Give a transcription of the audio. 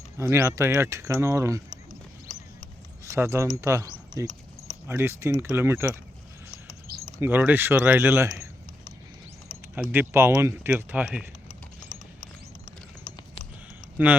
आणि आता या ठिकाणावरून साधारणतः एक 2.5-3 किलोमीटर गरुडेश्वर राहिलेलं आहे. अगदी पावन तीर्थ आहे. न.